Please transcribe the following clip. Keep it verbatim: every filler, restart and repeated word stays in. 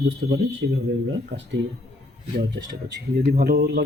বুঝতে পারে সেভাবে আমরা কাজটি দেওয়ার চেষ্টা করছি। যদি ভালো লাগে।